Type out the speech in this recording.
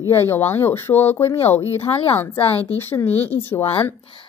月，有网友说闺蜜偶遇他俩在迪士尼一起玩。